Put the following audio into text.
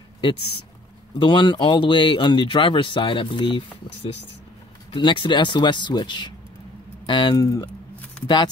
It's the one all the way on the driver's side, I believe. What's this? Next to the SOS switch. And that's